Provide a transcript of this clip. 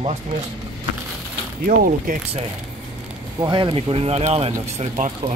Mä ostin myös joulukeksejä. Kun on helmikuu, niin nämä oli alennuksessa, oli pakko.